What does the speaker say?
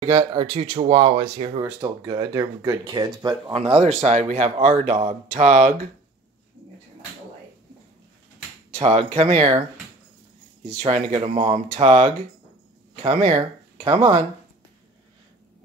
We got our two Chihuahuas here who are still good. They're good kids. But on the other side, we have our dog, Tug. I'm gonna turn on the light. Tug, come here. He's trying to go to mom. Tug, come here. Come on.